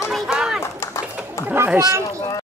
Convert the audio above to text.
Nice.